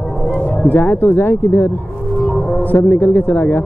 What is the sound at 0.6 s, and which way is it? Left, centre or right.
Speech, left.